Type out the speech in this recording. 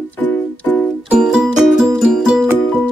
(no speech)